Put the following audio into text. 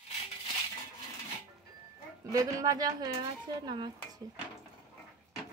বেগুন ভাজা হয়ে গেছে, নামাচ্ছি।